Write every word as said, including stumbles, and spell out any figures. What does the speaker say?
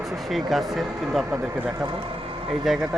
সেই গাছের কিন্তু আপনাদেরকে দেখাবো। এই জায়গাটা।